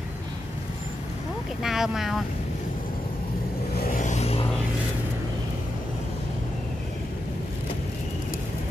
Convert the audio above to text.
អូគេដើរមក។